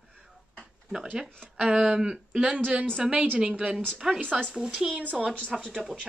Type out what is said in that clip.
No idea. London, so made in England. Apparently size 14, so I'll just have to double check.